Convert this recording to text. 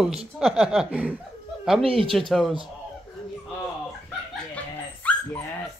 I'm gonna eat your toes. Oh, okay. Yes, yes.